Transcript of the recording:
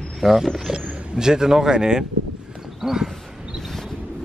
Zo. Er zit er nog één in.